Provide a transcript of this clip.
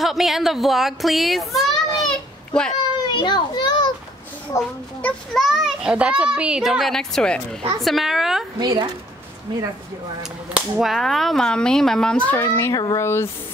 Help me end the vlog, please. Mommy! What? Mommy, no. Look! The fly! Oh, that's a bee. Don't get next to it. Samara? Mira. Mira. Wow, mommy. My mom's showing me her rose.